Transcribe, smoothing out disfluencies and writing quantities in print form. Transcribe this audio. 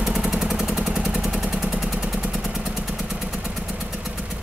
(no speech)